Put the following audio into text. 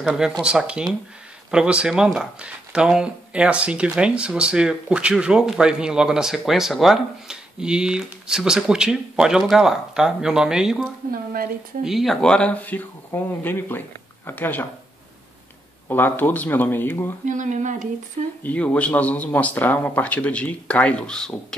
Vem com um saquinho para você mandar. Então é assim que vem. Se você curtir o jogo, vai vir logo na sequência agora. E se você curtir, pode alugar lá, tá? Meu nome é Igor. Meu nome é Maritza. E agora fico com o gameplay. Até já. Olá a todos, meu nome é Igor. Meu nome é Maritza. E hoje nós vamos mostrar uma partida de Caylus, ou